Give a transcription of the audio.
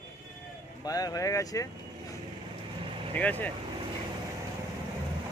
বাজার হয়ে গেছে, ঠিক আছে।